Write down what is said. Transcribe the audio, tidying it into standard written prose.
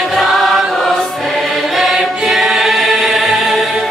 Dragostele pierd.